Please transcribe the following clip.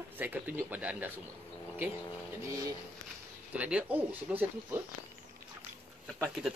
Saya akan tunjuk pada anda semua. Okey, jadi itulah dia. Oh, sebelum saya terlupa, lepas kita